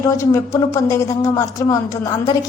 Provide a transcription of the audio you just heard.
రోజు మెప్పును పొందే విధంగా మాత్రమే ఉంటుంది. అందరికీ.